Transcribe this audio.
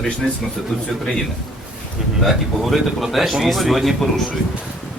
Річниці Конституції України. Так, і поговорити про те, що її сьогодні порушують.